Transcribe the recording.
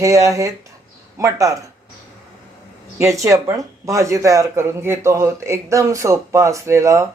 हे आहेत मटार, याची आपण भाजी तयार करून घेतो आहोत. एकदम सोपा असलेला.